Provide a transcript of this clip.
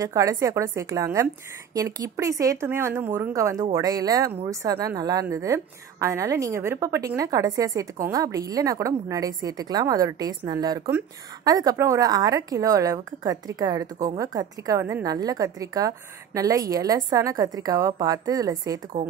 கடைசியாக கூட சேர்க்கலாங்க. எனக்கு இப்படி சேர்த்துமே வந்து முருங்கை வந்து உடையில முழுசாக தான் நல்லா இருந்தது. அதனால் நீங்கள் விருப்பப்பட்டீங்கன்னா கடைசியாக சேர்த்துக்கோங்க. அப்படி இல்லைனா கூட முன்னாடியே சேர்த்துக்கலாம், அதோட டேஸ்ட் நல்லாயிருக்கும். அதுக்கப்புறம் ஒரு அரை கிலோ அளவுக்கு கத்திரிக்காய் எடுத்துக்கோங்க. கத்திரிக்காய் வந்து நல்ல கத்திரிக்காய், நல்ல எலசான கத்திரிக்காவாக பார்த்து இதில் சேர்த்துக்கோங்க.